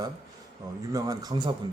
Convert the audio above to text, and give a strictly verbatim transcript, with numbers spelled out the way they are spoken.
어, 유명한 강사분.